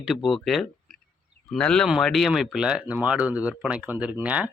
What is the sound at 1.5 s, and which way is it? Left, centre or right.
A man's voice, centre.